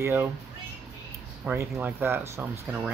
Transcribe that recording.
Or anything like that, so I'm just gonna